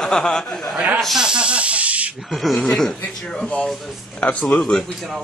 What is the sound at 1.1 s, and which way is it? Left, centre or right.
Snake, centre.